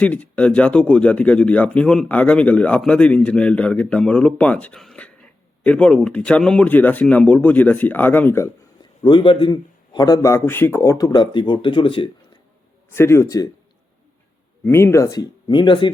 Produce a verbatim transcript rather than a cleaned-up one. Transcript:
জাতক ও জাতিকা যদি আপনি হন, আগামীকালের আপনাদের in general target number হলো পাঁচ। এর পরবর্তী চার নম্বর যে রাশির নাম বলবো, যে রাশি আগামীকাল রবিবার দিন হঠাৎ বা আকস্মিক অর্থপ্রাপ্তি ঘটতে চলেছে, সেটি হচ্ছে মীন রাশি। মীন রাশির।